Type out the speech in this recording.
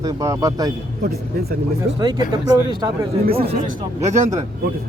ಬರ್ತಾ ಇದ್ದೀವಿ. Okay sir, ಏನು ಸರ್ ನಿಮ್ಮ ಹೆಸರು? Strike temporary stop. ನಿಮ್ಮ ಹೆಸರು sir? Gajendran. Okay sir.